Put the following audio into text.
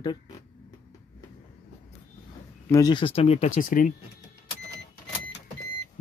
Music system, ये touch screen.